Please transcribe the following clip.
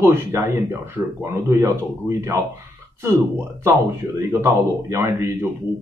后，许家印表示，广州队要走出一条自我造血的一个道路，言外之意就不。